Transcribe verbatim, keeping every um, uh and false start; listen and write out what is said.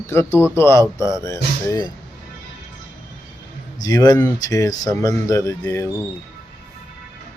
દિક્કતો તો આવતા રહેશે. જીવન છે સમંદર જેવું.